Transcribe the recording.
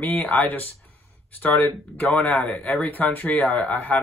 Me, I just started going at it. Every country, I had